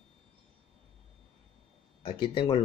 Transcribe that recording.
Aquí tengo el